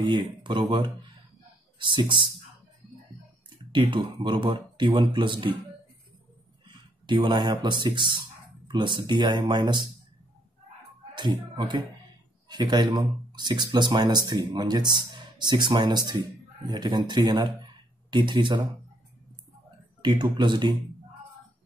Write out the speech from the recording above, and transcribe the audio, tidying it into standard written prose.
ए बरोबर 6, T2 बरोबर T1 plus D. T1 आहे आपला 6 प्लस डी आहे -3. ओके, हे काय येईल मग? 6 प्लस -3 म्हणजेच 6 मायनस 3, या ठिकाणी 3 येणार. T3 चला, T2 plus D.